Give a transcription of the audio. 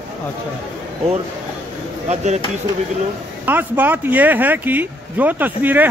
अच्छा। और गाजर है 30 रुपये किलो। खास बात यह है कि जो तस्वीरें।